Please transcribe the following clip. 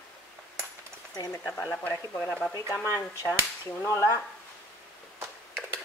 Déjenme taparla por aquí porque la paprika mancha. Si uno la